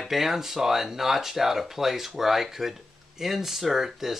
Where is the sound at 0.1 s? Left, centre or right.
Centre.